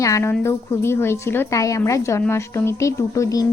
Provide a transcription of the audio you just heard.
আনন্দও খুবই হয়েছিল। তাই আমরা জন্মাষ্টমীতে দুটো দিন।